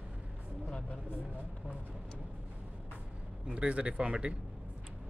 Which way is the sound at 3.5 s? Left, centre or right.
Right.